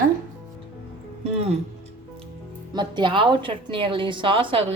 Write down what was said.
ಮತ್ತು ಯಾವ ಚಟ್ನಿ ಆಗಲಿ, ಸಾಸ್ ಆಗಲಿ.